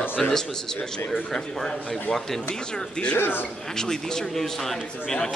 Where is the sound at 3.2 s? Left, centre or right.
Left.